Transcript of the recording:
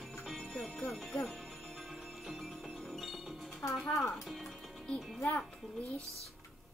Go, go, go. Haha. Eat that, police.